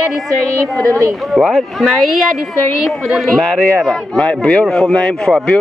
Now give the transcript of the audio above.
Desiree Fudoli. What? Maria Desiree Fudoli. Marietta. My beautiful name for a beautiful.